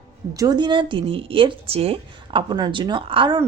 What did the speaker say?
যদি না তিনি এর চেয়ে আপনার জন্য আরও।